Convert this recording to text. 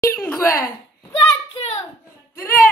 5, 4, 3.